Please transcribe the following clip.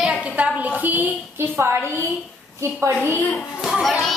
किताब लिखी कि फाड़ी कि पढ़ी?